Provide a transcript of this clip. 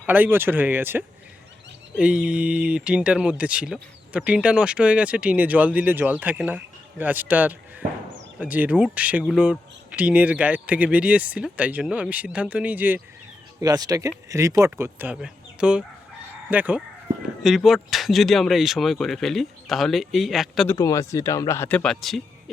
2.5 বছর হয়ে গেছে এই টিনটার মধ্যে ছিল। তো টিনটা নষ্ট হয়ে গেছে, টিনে জল দিলে জল থাকে না, গাছটার যে রুট সেগুলো টিনের গায়ের থেকে বেরিয়ে এসেছিলো। তাই জন্য আমি সিদ্ধান্ত নিই যে গাছটাকে রিপোর্ট করতে হবে। তো দেখো, রিপোর্ট যদি আমরা এই সময় করে ফেলি তাহলে এই একটা দুটো মাস যেটা আমরা হাতে পাচ্ছি।